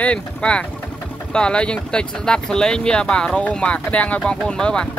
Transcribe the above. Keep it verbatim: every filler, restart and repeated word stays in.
បាទតោះឥឡូវយើងទៅស្ដាប់សលេងវាបាទរោមកក្តាំងឲ្យបងប្អូនមើលបាទ។